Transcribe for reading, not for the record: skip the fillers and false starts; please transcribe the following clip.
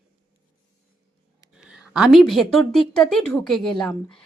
আমি ভেতর দিকটাতে ঢুকে গেলাম।